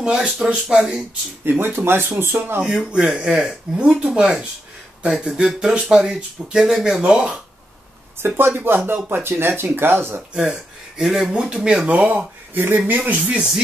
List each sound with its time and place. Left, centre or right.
0.0 s speech: centre
1.4 s speech: right
2.6 s speech: centre
8.4 s speech: right
10.3 s speech: centre
11.9 s speech: right
12.9 s speech: centre